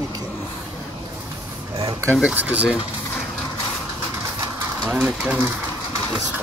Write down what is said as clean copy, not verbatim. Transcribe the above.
Heineken. Convex gesehen. Heineken.